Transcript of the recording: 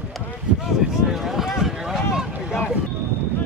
Stay around, stay around.